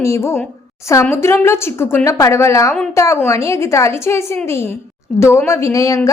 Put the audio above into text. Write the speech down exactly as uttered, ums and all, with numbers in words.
నీవు సముద్రంలో చిక్కుకున్న పడవలా ఉంటావు అని ఎగతాళి చేసింది. దోమ వినయంగా.